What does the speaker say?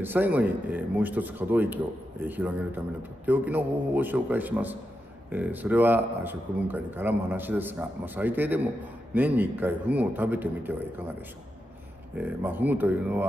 最後にもう一つ可動域を広げるためのとっておきの方法を紹介します。それは食文化に絡む話ですが、最低でも年に1回フグを食べてみてはいかがでしょう。フグというのは